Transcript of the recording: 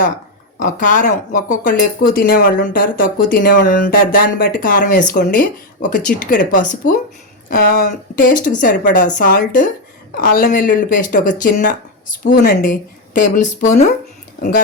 కారం ఒక్కొక్కళ్ళు ఎక్కువ తినేవాళ్ళు ఉంటారు, తక్కువ తినేవాళ్ళు ఉంటారు, దాన్ని బట్టి కారం వేసుకోండి. ఒక చిటికెడు పసుపు, టేస్ట్కి సరిపడా సాల్ట్, అల్లం వెల్లుల్లి పేస్ట్ ఒక చిన్న స్పూన్ అండి, టేబుల్ స్పూను.